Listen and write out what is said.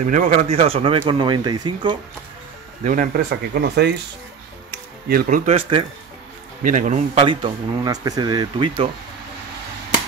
Seminuevos garantizados a 9,95 de una empresa que conocéis. Y el producto este viene con un palito, con una especie de tubito.